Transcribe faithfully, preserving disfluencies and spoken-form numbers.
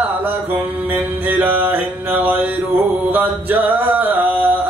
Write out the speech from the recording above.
لكم من إله غيره قد جاء.